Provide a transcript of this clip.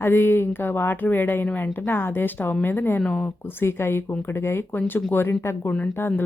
అది ఇంకా వాటర్ వేడైన వెంటనే అదే స్టవ్ మీద నేను సీకాయి, కుంకుడుకాయ, కొంచెం గోరింటాకు గుండుంటే అందులో.